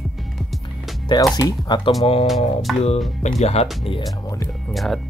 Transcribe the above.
TLC atau mobil penjahat, ya, mobil penjahat.